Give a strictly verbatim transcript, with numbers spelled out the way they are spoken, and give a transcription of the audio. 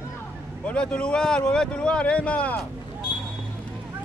Volvé a tu lugar, volvé a tu lugar, Emma.